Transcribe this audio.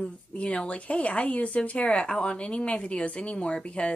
You know, like, hey, I use doTERRA out on any of my videos anymore because